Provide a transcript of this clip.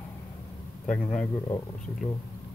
Tæknifræðingur á Sigló.